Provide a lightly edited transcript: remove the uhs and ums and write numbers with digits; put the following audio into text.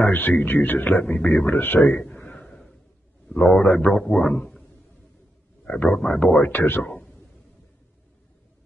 I see Jesus, let me be able to say, Lord, I brought one. I brought my boy Tizzle.